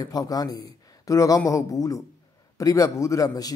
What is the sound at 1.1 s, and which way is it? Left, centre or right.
A man's voice, left.